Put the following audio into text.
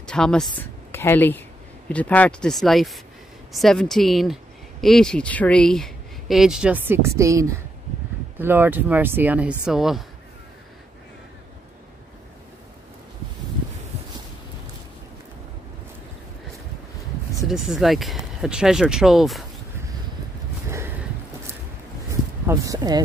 Thomas Kelly, who departed this life 1783, aged just 16. The Lord have mercy on his soul. So this is like a treasure trove of